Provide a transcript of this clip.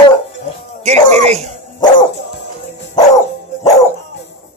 Get it, baby.